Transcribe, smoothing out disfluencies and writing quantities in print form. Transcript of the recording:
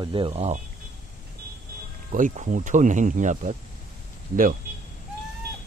ले आओ, कोई खूंटो नहीं यहाँ पर। ले।